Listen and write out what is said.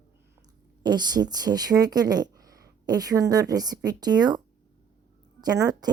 এই শীত শেষ হয়ে গেলে এই সুন্দর রেসিপিটিও যেন।